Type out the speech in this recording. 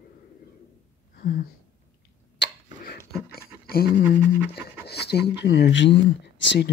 And stage energy, stage.